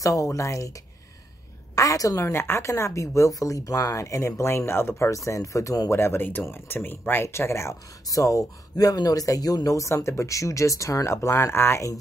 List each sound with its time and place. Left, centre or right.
0.0 s speech: left
1.8 s speech: left
5.9 s speech: left
8.1 s speech: left
11.1 s speech: left